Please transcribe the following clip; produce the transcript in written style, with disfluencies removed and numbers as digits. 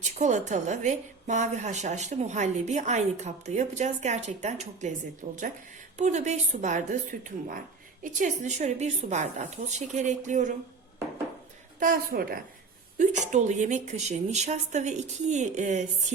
Çikolatalı ve mavi haşhaşlı muhallebi aynı kapta yapacağız. Gerçekten çok lezzetli olacak. Burada 5 su bardağı sütüm var. İçerisine şöyle 1 su bardağı toz şeker ekliyorum. Daha sonra 3 dolu yemek kaşığı nişasta ve 2